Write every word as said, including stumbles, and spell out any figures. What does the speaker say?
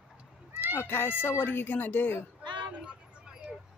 Okay, so what are you gonna do? Um,